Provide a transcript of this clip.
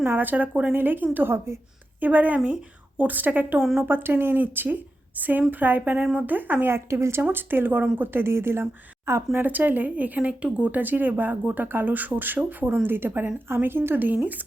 নাড়াচাড়া করে নিলেই কিন্তু হবে। এবারে আমি ওটসটাকে একটা অন্য পাত্রে নিয়ে নিচ্ছি। সেম ফ্রাই প্যানের মধ্যে আমি 1 টেবিল চামচ তেল গরম করতে দিয়ে দিলাম। আপনারা চাইলে এখানে একটু গোটা জিরে বা গোটা কালো সর্ষেও ফোড়ন দিতে পারেন, আমি কিন্তু দিইনি।